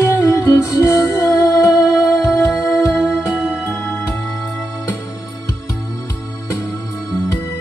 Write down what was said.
的酒。